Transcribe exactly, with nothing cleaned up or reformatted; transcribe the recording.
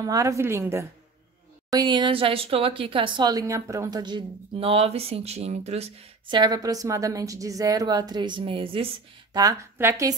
Maravilhinda. Meninas, já estou aqui com a solinha pronta de nove centímetros, serve aproximadamente de zero a três meses, tá? Pra quem